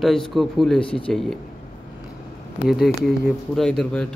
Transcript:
इसको full AC चाहिए। ये देखिए, ये पूरा इधर बैठा।